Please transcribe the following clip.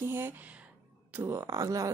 हैं। तो अगला।